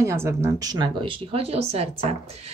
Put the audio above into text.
Zewnętrznego. Jeśli chodzi o serce,